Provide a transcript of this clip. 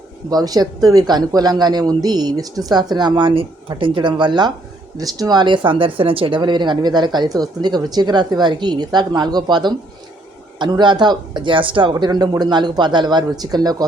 భవిష్యత్తు వీరికి అనుకూలంగానే ఉంది. విష్ణు సహస్రనామాన్ని పఠించడం వల్ల, విష్ణు ఆలయ సందర్శన చేయడం వల్ల వీరికి అన్ని విధాలు కలిసి వస్తుంది. ఇక వృశ్చిక రాశి వారికి విశాఖ 4వ పాదం, అనురాధ జ్యేష్ఠ 1, 2, 3, 4 పాదాల వారు వృశ్చికంలోకి.